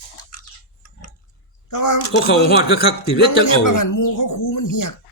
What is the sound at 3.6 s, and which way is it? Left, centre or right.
Speech, left.